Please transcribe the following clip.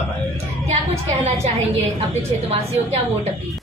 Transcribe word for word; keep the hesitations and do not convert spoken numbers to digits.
क्या कुछ कहना चाहेंगे अपने क्षेत्रवासियों, क्या वोट अपील?